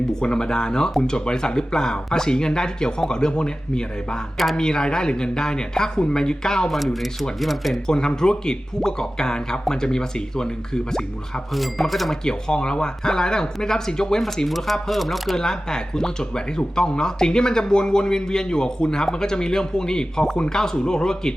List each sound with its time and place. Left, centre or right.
0.1 s speech: left
6.7 s speech: centre
7.9 s speech: left
11.5 s speech: centre
12.2 s speech: left
14.4 s speech: centre
15.4 s speech: left